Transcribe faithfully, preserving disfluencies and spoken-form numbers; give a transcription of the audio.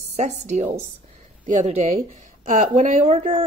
Cess Deals the other day. Uh, when I order